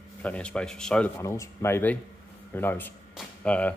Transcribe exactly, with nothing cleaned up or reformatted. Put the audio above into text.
Plenty of space for solar panels, maybe. Who knows? Uh,